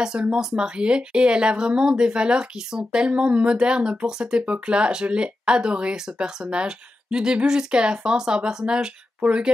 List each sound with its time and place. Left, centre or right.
0.0 s a woman's voice: centre